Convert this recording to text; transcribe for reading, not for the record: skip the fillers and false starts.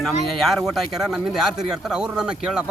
ನಮಗೆ ಯಾರು ಓಟ್ ಹಾಕ್ಯಾರ, ನಮ್ಮಿಂದ ಯಾರು ತಿರುಗಾಡ್ತಾರೆ, ಅವರು ನನ್ನ ಕೇಳಪ್ಪ.